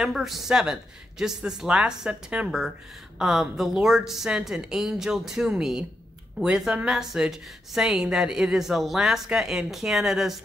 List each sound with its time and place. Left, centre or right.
0.0 s a woman's voice: centre